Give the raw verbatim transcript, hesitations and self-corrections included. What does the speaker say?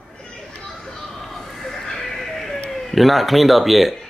You're not cleaned up yet.